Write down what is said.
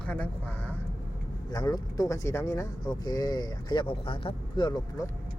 ข้างด้านขวา หลังรถตู้คันสีดำนี่นะ โอเค ขยับออกขวาครับ เพื่อหลบรถ